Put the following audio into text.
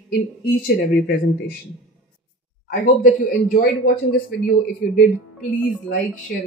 in each and every presentation. I hope that you enjoyed watching this video. If you did, please like, share